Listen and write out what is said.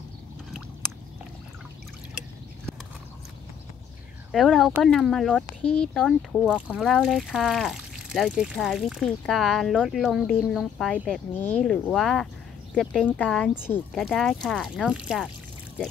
แล้วเราก็นำมาลดที่ต้นถั่วของเราเลยค่ะ เราจะใช้วิธีการลดลงดินลงไปแบบนี้หรือว่าจะเป็นการฉีดก็ได้ค่ะ นอกจากจะ